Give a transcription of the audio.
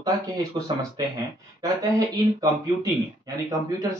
होता क्या है इसको समझते हैं। कहते हैं इन कंप्यूटिंग यानी कंप्यूटर।